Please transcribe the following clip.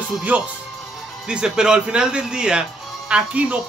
Su Dios. Dice, pero al final del día, aquí no.